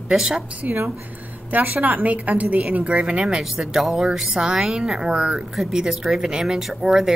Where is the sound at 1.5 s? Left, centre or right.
Right.